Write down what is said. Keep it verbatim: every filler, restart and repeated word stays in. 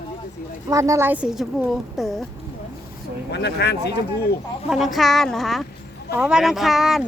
วันอะไรสีชมพูเต๋อ วันอังคารสีชมพู วันอังคารเหรอคะ อ๋อวันอังคาร